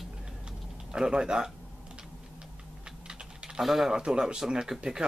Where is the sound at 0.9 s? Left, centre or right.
Right.